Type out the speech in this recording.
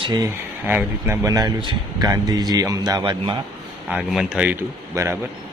પછી આવી રીતના બનાવેલું છે. ગાંધીજી અમદાવાદમાં આગમન થયું હતું, બરાબર.